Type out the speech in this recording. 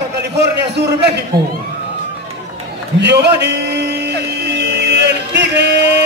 California Sur, México. Giovanni el Tigre.